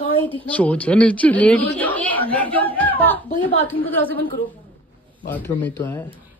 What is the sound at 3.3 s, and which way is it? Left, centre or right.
Speech, left.